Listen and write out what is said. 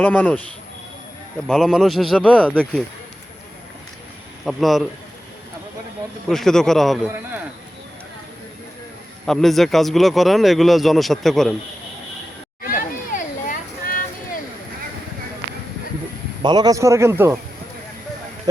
ভালো মানুষ, ভালো মানুষ হিসেবে দেখি আপনার পুরস্কৃত করা হবে। আপনি যে কাজগুলো করেন এগুলো জনস্বার্থে করেন, ভালো কাজ করে কিন্তু।